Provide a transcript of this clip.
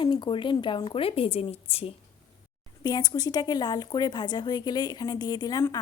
আমি golden brown করে ভেজে নিচ্ছি। পেঁয়াজ কুচিটাকে লাল করে ভাজা হয়ে গেলে এখানে দিয়ে দিলাম।